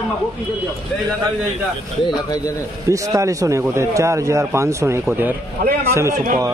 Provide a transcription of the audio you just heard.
4571, 4571, semi super.